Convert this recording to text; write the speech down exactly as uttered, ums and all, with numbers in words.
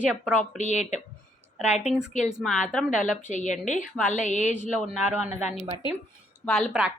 Appropriate writing skills మాత్రం develop చేయండి. వాళ్ళ ఏజ్లో ఉన్నారు అన్న దాన్ని బట్టి వాళ్ళు ప్రాక్టీస్.